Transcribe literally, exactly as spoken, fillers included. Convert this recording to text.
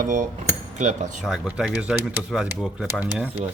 Klepać. Tak, bo tak jak wjeżdżaliśmy, to słychać było klepanie. Słuchaj.